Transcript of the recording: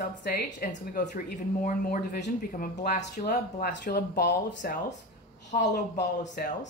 Stage, and it's going to go through even more and more division, become a blastula, ball of cells, hollow ball of cells.